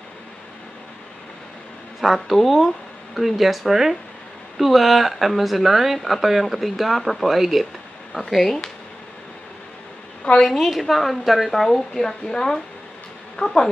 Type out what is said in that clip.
Satu, Green Jasper, dua, Amazonite, atau yang ketiga, Purple Agate. Oke. Kali ini kita akan cari tahu kira-kira kapan.